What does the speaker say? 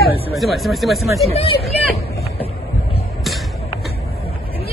Снимай, снимай, снимай, снимай, снимай.